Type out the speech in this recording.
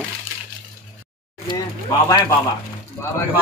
बाबा है बाबा। बाबा।